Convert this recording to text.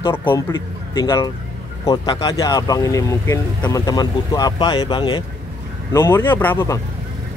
Motor komplit, tinggal kontak aja abang ini, mungkin teman-teman butuh apa ya Bang ya. Nomornya berapa Bang?